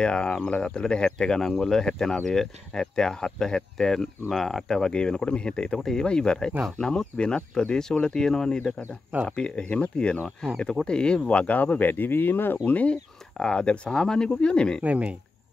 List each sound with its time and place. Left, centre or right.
0.0 s speech: centre; by 12.5 s left
12.6 s speech: left
13.4 s speech: centre
14.8 s speech: right